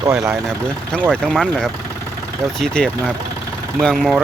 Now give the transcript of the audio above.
อ้อยหลายนะครับเด้อทั้งอ้อยทั้งมันนะครับ แถวสีเทพนะครับ เมืองมร